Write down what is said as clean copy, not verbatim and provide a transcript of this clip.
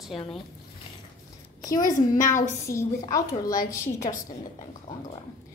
To me. Here is Mousie without her legs. She's just in the thing crawling around.